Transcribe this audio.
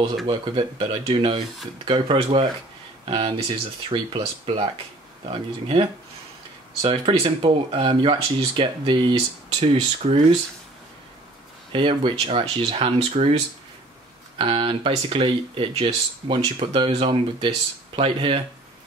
That work with it, but I do know that the GoPros work, and this is a 3 Plus Black that I'm using here. So it's pretty simple. You actually just get these two screws here, which are actually just hand screws, and basically it just, once you put those on with this plate here,